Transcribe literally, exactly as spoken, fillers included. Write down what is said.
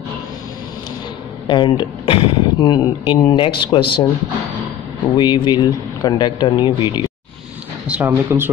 And in next question we will conduct a new video. Assalamu alaikum.